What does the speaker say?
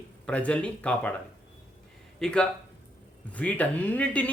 ప్రజల్ని కాపాడాలి. ఇక వీటన్నిటినీ.